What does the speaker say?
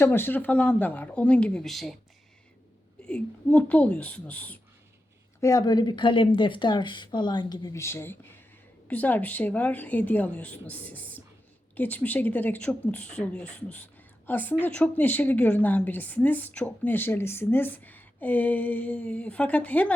Çamaşırı falan da var. Onun gibi bir şey. Mutlu oluyorsunuz. Veya böyle bir kalem defter falan gibi bir şey. Güzel bir şey var. Hediye alıyorsunuz siz. Geçmişe giderek çok mutsuz oluyorsunuz. Aslında çok neşeli görünen birisiniz. Çok neşelisiniz. Fakat hemen